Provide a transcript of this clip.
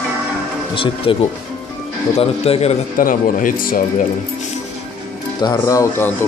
Ja sitten kun tota nyt ei kerätä tänä vuonna hitsaa vielä, niin tähän rautaan.